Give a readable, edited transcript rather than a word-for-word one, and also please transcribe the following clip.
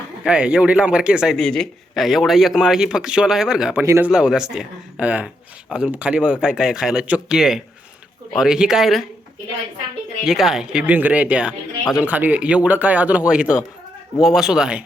काय एवढी लांबर केस आहे तिची. काय एवढा एक माळ ही फक्त शॉल आहे बरं का, पण हिनच लावत असते. हा. अजून खाली बघा काय काय खायला चक्की आहे. अरे ही काय रे, हे काय, ही भिंगरे आहे त्या. अजून खाली एवढं काय अजून हो इथं ओवा सुद्धा आहे.